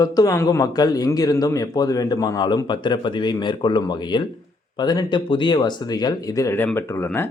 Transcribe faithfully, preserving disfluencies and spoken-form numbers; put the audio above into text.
சொத்து வாங்கும் மக்கள் எங்கிருந்தும் எப்போது வேண்டுமானாலும் பத்திரப்பதிவை மேற்கொள்ளும் வகையில் பதினெட்டு புதிய வசதிகள் இதில் இடம்பெற்றுள்ளன.